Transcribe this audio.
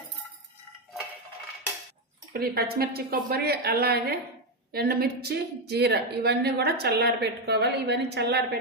ఇప్పుడు ఈ పచ్చిమిర్చి, కొబ్బరి, అలాగే ఎండుమిర్చి, జీరా ఇవన్నీ కూడా చల్లారి పెట్టుకోవాలి. ఇవన్నీ చల్లారి.